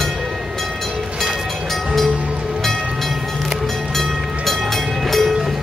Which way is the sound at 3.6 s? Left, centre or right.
Centre.